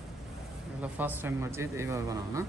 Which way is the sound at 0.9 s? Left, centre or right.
Centre.